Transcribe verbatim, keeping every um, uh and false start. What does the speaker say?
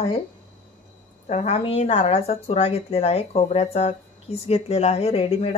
आहे. तर हा मी नारळाचा चुरा घेतलेला आहे, खोबऱ्याचा किस घेतलेला आहे, रेडीमेड.